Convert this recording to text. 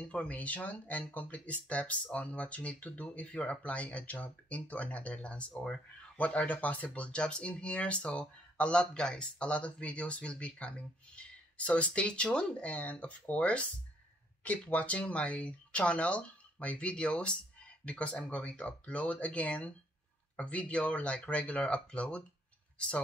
Information and complete steps on what you need to do if you're applying a job into a Netherlands or what are the possible jobs in here. So a lot, guys, a lot of videos will be coming. So stay tuned and of course, keep watching my channel, my videos, because I'm going to upload again a video like regular upload. So.